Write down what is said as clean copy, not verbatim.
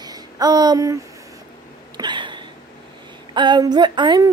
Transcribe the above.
I'm